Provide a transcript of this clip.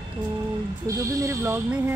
तो जो जो भी मेरे व्लॉग में है।